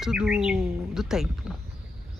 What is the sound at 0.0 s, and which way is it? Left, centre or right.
Speech, centre.